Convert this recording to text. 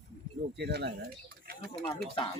ลูกที่เท่าไหร่นะ ลูกประมาณลูกสาม